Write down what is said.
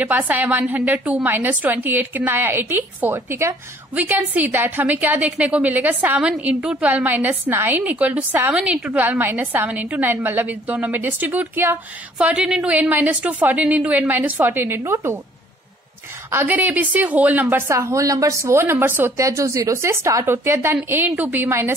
पास आया 102 माइनस 28 कितना आया 84, ठीक है। We can see that हमें क्या देखने को मिलेगा, 7 into 12 minus 9 equal to 7 into 12 minus 7 into 9, मतलब इस दोनों में डिस्ट्रीब्यूट किया, 14 into 8 minus 2, 14 into 8 minus 14 into 2। अगर ABC whole numbers वो नंबर्स होते हैं जो जीरो से स्टार्ट होते हैं, then A into B minus